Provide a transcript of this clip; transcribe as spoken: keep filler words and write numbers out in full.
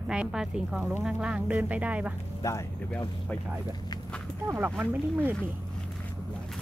ไหนปลาสิ่งของลงข้างล่างเดินไปได้ปะ ได้ เดี๋ยวไปเอาไฟฉายไป ไม่ต้องหรอกมันไม่ได้มืดนี่ ร้าย